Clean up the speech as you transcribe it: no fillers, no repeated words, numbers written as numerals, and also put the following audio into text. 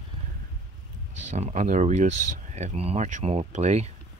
Some other wheels have much more play.